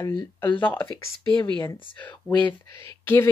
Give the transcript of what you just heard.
a lot of experience with giving.